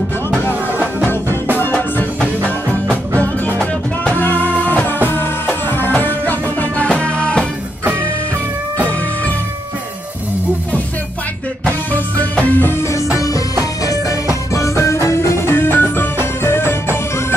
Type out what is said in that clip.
Mandar, novinha vai se preparar. Quando preparar, e a banda parar. Você vai ter que descer, descer, descer, descer.